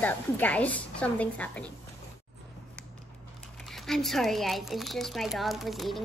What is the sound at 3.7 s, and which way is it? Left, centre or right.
Speech, centre.